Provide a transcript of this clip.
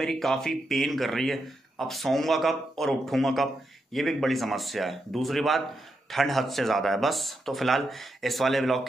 मेरी काफ़ी पेन कर रही है। अब सोऊंगा कब और उठूंगा कब, ये भी एक बड़ी समस्या है। दूसरी बात, ठंड हद से ज़्यादा है बस। तो फिलहाल इस वाले व्लॉग।